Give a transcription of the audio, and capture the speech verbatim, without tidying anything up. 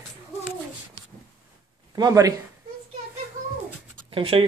Come on, buddy. Let's get the hole. Come show your.